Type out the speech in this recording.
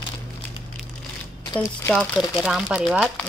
Full stock இருக்குது ராம் பரிவார்.